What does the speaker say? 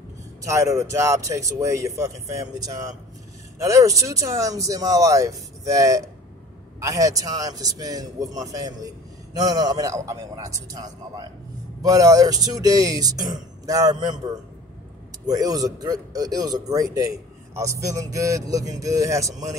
Titled, A Job Takes Away Your Fucking Family Time. Now, there was two times in my life that I had time to spend with my family. No. I mean, well, not two times in my life. But there was 2 days that I remember where it was a great day. I was feeling good, looking good, had some money.